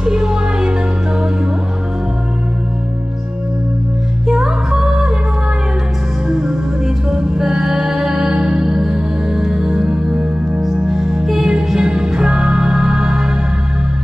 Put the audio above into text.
You are even though you are hurt. You are caught in wire and soon it will burst. You can cry.